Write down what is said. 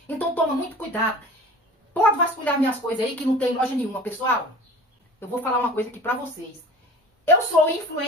Então toma muito cuidado. Pode vasculhar minhas coisas aí que não tem loja nenhuma, pessoal. Eu vou falar uma coisa aqui pra vocês. Eu sou influencer.